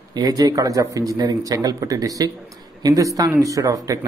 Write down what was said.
AJ College of Engineering, Chengalpattu District, Hindustan Institute of Technology.